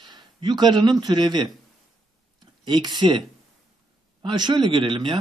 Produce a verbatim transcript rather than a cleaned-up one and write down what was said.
Yukarının türevi eksi. Ha şöyle görelim ya.